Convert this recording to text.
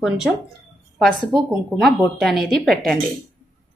కొంచెం పసుపు కుంకుమ బొట్టు అనేది పెట్టండి.